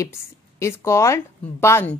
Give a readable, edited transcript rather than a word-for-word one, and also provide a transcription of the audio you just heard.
Is called bunch.